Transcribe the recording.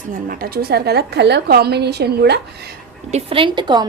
అనమాట. చూసారు కదా, కలర్ కాంబినేషన్ కూడా డిఫరెంట్.